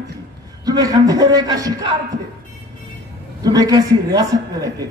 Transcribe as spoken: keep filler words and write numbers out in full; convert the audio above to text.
थी, तुम एक अंधेरे का शिकार थे, तुम एक ऐसी रियासत में रहते।